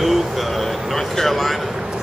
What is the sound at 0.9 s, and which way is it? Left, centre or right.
Speech, centre.